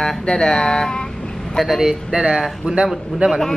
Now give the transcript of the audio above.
Dadah. Dadah deh, dadah. Bunda, Bunda mana Bunda?